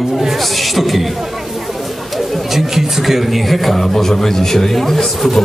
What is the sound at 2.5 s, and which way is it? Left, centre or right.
A man's voice, centre.